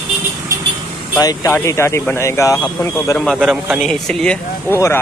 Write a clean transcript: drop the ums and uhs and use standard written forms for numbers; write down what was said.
भाई टाटी टाटी बनाएगा, अपन को गर्मा गर्म खानी है इसलिए। और।